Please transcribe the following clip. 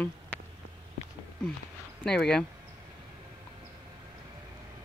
There we go.